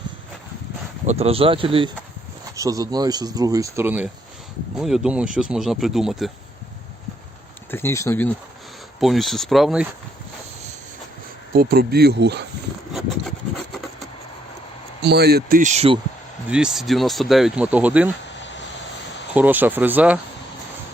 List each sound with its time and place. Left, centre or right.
1.0 s speech: right; by 6.3 s centre
7.7 s speech: centre
9.0 s speech: centre
11.5 s speech: right
12.9 s wood: centre
15.0 s speech: right
16.5 s speech: centre
19.3 s speech: centre